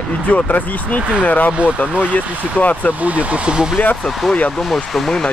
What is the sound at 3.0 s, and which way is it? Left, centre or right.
Speech, right.